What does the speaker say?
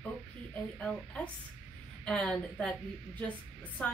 OPALS, and that you just sign.